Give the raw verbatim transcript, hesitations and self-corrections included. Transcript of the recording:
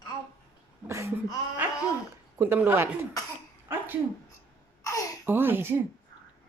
คุณตำรวจ โอ้ย